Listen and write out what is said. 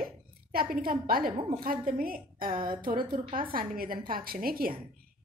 ඉතින් අපි නිකන් බලමු මොකද්ද මේ තොරතුරු හා සන්නිවේදන තාක්ෂණය කියන්නේ.